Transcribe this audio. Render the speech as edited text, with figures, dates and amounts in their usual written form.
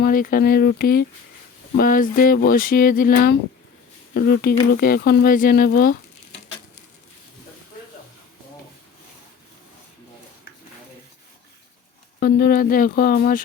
আমার এখানে রুটি ভাজতে বসিয়ে দিলাম। রুটিগুলোকে এখন ভেজে নেব। বন্ধুরা দেখো, আমার।